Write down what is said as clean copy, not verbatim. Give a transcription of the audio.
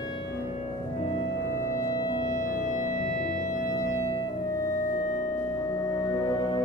(no speech)